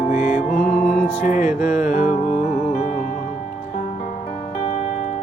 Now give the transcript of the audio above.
ఉంచెదవు.